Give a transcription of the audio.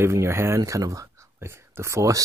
Waving your hand, kind of like the force.